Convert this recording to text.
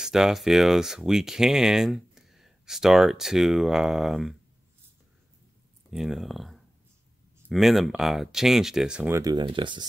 Stuff is we can start to, you know, change this, and we'll do that in just a